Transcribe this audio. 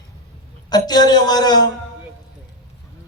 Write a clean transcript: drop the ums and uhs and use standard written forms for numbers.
અત્યારે અમારા.